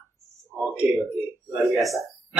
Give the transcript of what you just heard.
Oke, luar biasa.